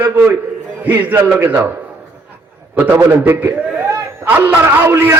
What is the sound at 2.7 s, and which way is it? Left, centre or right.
A man's voice, right.